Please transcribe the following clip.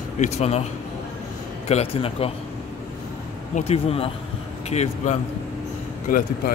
Itt van a Keletinek a motívuma kézben, Keleti.